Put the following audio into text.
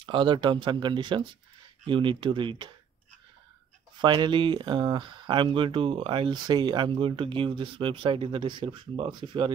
Other terms and conditions you need to read. Finally, I'll say I'm going to give this website in the description box. If you are